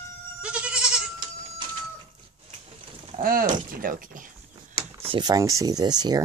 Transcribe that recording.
Okie dokie. See if I can see this here.